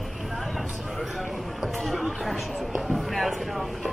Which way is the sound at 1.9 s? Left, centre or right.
Centre.